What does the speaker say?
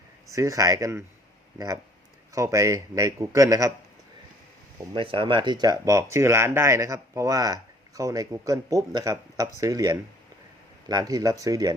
ซื้อขายกัน นะครับ เข้าไปใน Google นะครับ ผมไม่สามารถที่จะบอกชื่อร้านได้นะครับ เพราะว่าเข้าใน Google ปุ๊บนะครับ รับซื้อเหรียญ ร้านที่รับซื้อเหรียญ